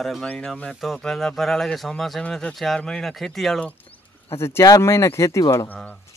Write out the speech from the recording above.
12 महीना में तो पहला बराला के चौमासे में तो 4 महीना खेती वालो। अच्छा, 4 महीना खेती वालो। हाँ।